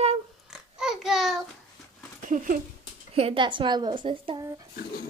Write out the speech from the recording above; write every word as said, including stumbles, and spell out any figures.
Go. That's my little sister.